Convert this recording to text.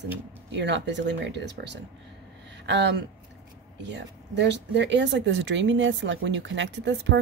You're not physically married to this person. Yeah, there is like this dreaminess, and like when you connect to this person.